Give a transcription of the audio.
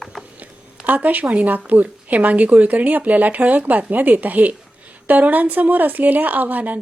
आकाशवाणी नागपूर. हेमांगी कुलकर्णी आपल्याला ठळक बातम्या देत आहे. तरुणांसमोर असलेल्या आव्हानां.